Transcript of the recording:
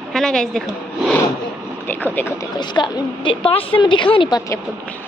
है ना गाइस। देखो देखो देखो देखो, इसका पास से मैं दिखा नहीं पाती आपको।